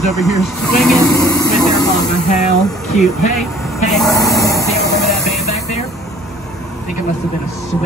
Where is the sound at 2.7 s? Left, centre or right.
Centre.